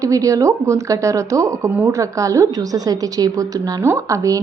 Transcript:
ఈ వీడియోలో గోంద్ కటోరాతో ఒక 3 రకాలు జ్యూసెస్ అయితే చేయబోతున్నాను. అవి.